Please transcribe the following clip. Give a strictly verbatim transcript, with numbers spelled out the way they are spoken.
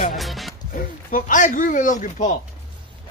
Fuck, I agree with Logan Paul.